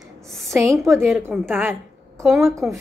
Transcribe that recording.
Sem poder contar com a confiança.